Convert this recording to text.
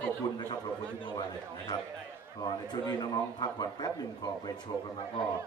ขอบคุณนะครับขอบคุณที่เมื่อวานเลยนะครับก็ในช่วงนี้น้องๆพักผ่อนแป๊บหนึ่งพอไปโชว์กันมาก็